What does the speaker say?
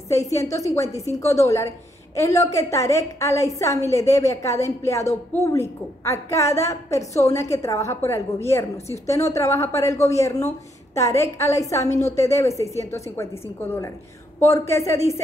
$655 es lo que Tarek El Aissami le debe a cada empleado público, a cada persona que trabaja por el gobierno. Si usted no trabaja para el gobierno, Tarek El Aissami no te debe $655. ¿Por qué se dice